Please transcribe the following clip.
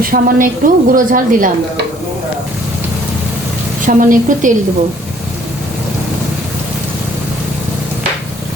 সামান্য একটু গুঁড়ো ঝাল দিলাম, সামান্য একটু তেল দেবো।